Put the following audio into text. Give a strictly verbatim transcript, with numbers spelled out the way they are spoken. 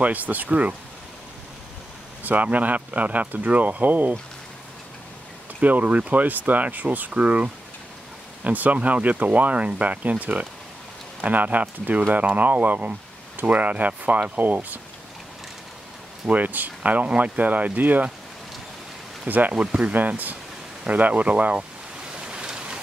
Replace the screw. So I'm gonna have to, I would have to drill a hole to be able to replace the actual screw and somehow get the wiring back into it. And I'd have to do that on all of them to where I'd have five holes, which I don't like that idea, because that would prevent, or that would allow